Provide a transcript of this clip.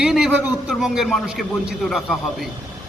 এইভাবে উত্তরবঙ্গের মানুষকে বঞ্চিত রাখা হবে?